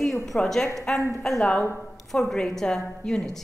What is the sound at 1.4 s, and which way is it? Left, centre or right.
Speech, left.